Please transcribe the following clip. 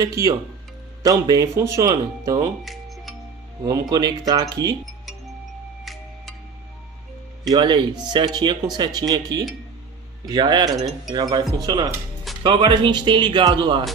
Aqui, ó, também funciona. Então, vamos conectar aqui. E olha aí, setinha com setinha aqui, já era, né? Já vai funcionar. Então agora a gente tem ligado lá.